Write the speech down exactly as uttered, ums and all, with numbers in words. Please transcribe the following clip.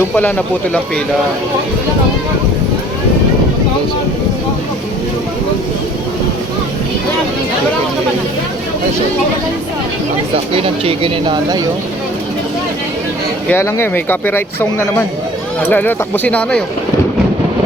Doon pala naputol ang pila. Ay, so, ang laki ng chicken ni nanay, oh. Kaya lang eh, may copyright song na naman. Ala, ala, takbo si nanay, oh.